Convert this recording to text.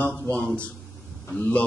Not want low.